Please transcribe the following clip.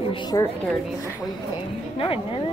Your shirt dirty before you came. No, I didn't.